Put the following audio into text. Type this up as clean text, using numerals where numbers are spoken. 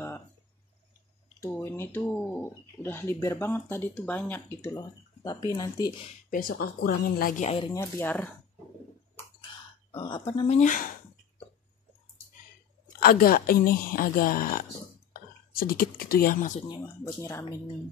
Tuh ini tuh udah liber banget tadi tuh, banyak gitu loh. Tapi nanti besok aku kurangin lagi airnya biar apa namanya, agak ini, agak sedikit gitu ya maksudnya buat nyiramin.